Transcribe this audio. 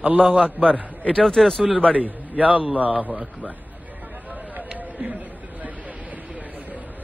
আল্লাহু আকবার। এটা হচ্ছে রাসূলের বাড়ি। ইয়া আল্লাহু আকবার।